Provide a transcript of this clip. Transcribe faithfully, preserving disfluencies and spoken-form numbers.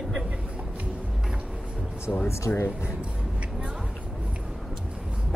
So let's do it.